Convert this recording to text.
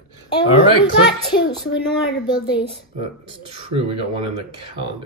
And All right, we got two, so we know how to build these. That's true. We got one in the calendar.